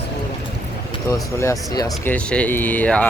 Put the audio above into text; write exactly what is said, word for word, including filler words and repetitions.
তো চলে আসছি আজকে সেই।